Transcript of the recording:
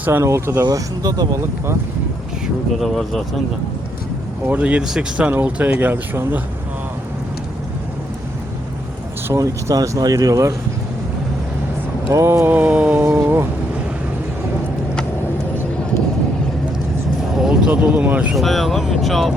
Tane olta da var. Şunda da balık var. Şurada da var zaten de. Orada 7-8 tane oltaya geldi şu anda. Aa, Son iki tanesini ayırıyorlar. Oo. Olta dolu maşallah. Sayalım 3, 6.